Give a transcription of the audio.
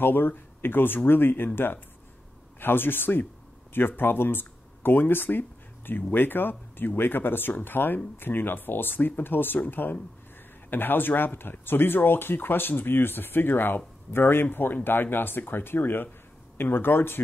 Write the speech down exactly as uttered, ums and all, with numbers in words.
Color, it goes really in depth. How's your sleep? Do you have problems going to sleep? Do you wake up? Do you wake up at a certain time? Can you not fall asleep until a certain time? And how's your appetite? So these are all key questions we use to figure out very important diagnostic criteria in regard to